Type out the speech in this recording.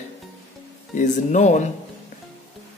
Is known.